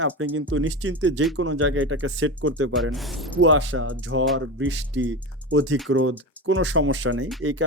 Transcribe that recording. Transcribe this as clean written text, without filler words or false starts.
আপনি কিন্তু নিশ্চিন্তে যে কোনো জায়গায় এটাকে সেট করতে পারেন। কুয়াশা, ঝড়, বৃষ্টি, অধিক রোদ, কোনো সমস্যা নেই। এই।